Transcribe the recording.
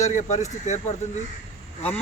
జరిగే పరిస్థితి ఏర్పడుతుంది.